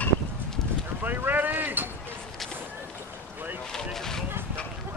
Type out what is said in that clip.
Everybody ready? Blake, Jacob Coleman, coming your way.